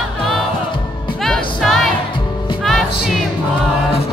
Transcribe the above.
The sight I've seen more.